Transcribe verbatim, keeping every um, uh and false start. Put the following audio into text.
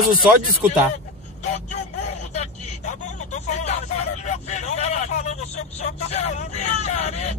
Só de escutar. Dou-te um burro daqui. Tá bom, não tô falando. Tá falando, meu filho, não tô falando, o senhor, o senhor tá falando. Picareta.